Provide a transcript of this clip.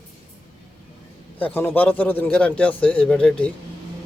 এখনও 12-13 দিন গ্যারান্টি আছে এই ব্যাটারিটি।